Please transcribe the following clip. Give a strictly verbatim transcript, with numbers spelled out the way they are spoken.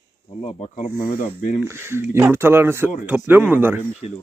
Vallahi bakalım Mehmet abi, benim Yumurtalarını zor ya. Seneye kadar topluyor mu bunları? Ben bir şeyle.